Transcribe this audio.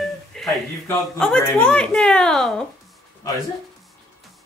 Hey, you've got good Oh, it's white now. Oh, is it?